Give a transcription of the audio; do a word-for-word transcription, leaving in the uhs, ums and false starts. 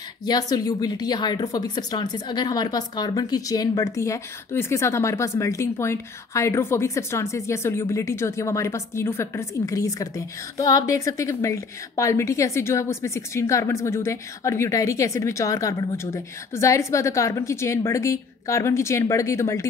या सोल्यूबिलिटी या hydrophobic substances. अगर हमारे पास कार्बन की चेन बढ़ती है तो इसके साथ हमारे पास melting point, hydrophobic substances या सोल्यूबिलिटी जो होती है वो हमारे पास तीनों फैक्टर्स इंक्रीज करते हैं। तो आप देख सकते हैं कि melt palmitic acid जो है वो उसमें सिक्सटीन कार्बन मौजूद हैं और ब्यूटायरिक एसिड में चार कार्बन मौजूद है। तो जाहिर सी बात है कार्बन की चेन बढ़ गई, कार्बन की चेन बढ़ गई तो मल्टी।